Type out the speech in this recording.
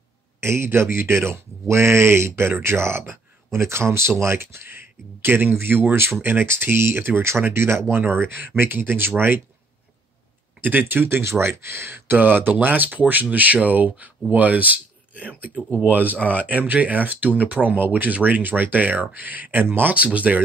AEW did a way better job when it comes to like getting viewers from NXT if they were trying to do that one or making things right. They did two things right. The last portion of the show was MJF doing a promo, which is ratings right there, and Moxley was there.